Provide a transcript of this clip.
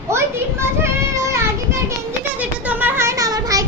ওই 3 বছরের ওই আগেকার গেঞ্জিটা যেটা তোমার হয় না, আমার ভাই।